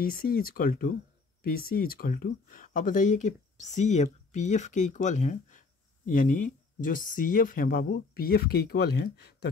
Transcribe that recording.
PC is equal to, अब बताइए कि CF PF के इक्वल है, यानी जो CF है बाबू PF के इक्वल है, तो।